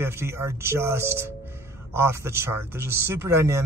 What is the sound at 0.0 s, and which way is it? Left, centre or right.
Speech, centre.